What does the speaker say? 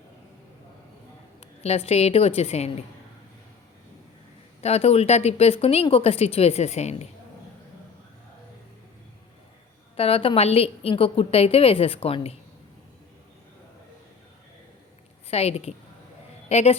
ఇలా స్ట్రైట్గా వచ్చేసేయండి. తర్వాత ఉల్టా తిప్పేసుకుని ఇంకొక స్టిచ్ వేసేసేయండి. తర్వాత మళ్ళీ ఇంకో కుట్టు అయితే వేసేసుకోండి సైడ్కి.